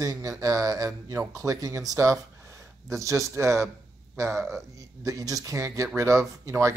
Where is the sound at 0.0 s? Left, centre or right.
Right.